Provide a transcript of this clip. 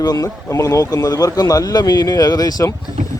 വന്ന് നമ്മൾ നോക്കുന്നത്. ഇവർക്ക് നല്ല മീൻ ഏകദേശം.